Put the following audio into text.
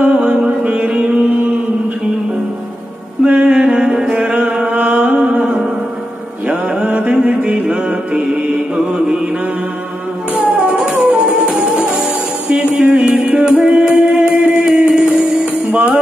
सावन की रिमझिम मेरा तराना याद दिलाती होगी ना। एक एक मेरे।